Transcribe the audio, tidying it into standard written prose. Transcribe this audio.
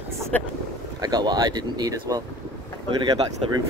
I got what I didn't need as well. We're going to go back to the room.